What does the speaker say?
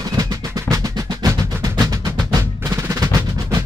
(no speech)